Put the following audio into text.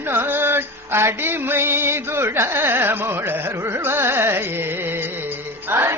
அடிமை குழமுழருள்வாயே.